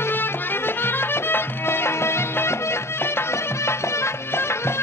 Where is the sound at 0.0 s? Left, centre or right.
Left.